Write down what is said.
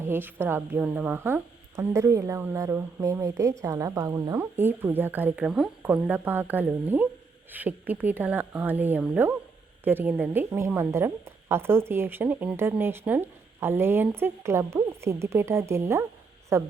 మహేశ్వరాభ్యో నమః. అందరూ ఎలా ఉన్నారు? మేమైతే చాలా బాగున్నాం. ఈ పూజా కార్యక్రమం కొండపాకలోని శక్తిపీఠాల ఆలయంలో జరిగిందండి. మేమందరం association international alliance club Siddipet జిల్లా సభ్యులు.